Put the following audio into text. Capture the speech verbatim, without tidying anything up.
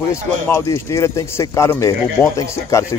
Por isso que o animal de esteira tem que ser caro mesmo. O bom tem que ser caro. Vocês